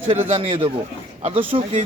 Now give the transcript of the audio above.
সেটা জানিয়ে দেবো। আর দর্শক, এই